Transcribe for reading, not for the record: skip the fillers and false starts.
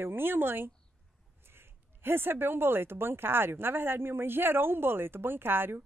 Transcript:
Minha mãe recebeu um boleto bancário. Na verdade, minha mãe gerou um boleto bancário.